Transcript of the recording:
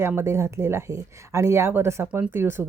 यामध्ये घातलेला आहे आणि यावरच आपण तीळसुद्धा.